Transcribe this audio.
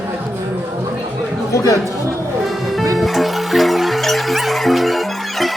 Roquette.